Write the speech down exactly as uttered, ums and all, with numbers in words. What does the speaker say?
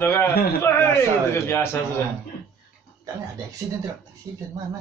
Kan. Wah, itu kan biasa sudah. Kan ada accident, tidak accident mana?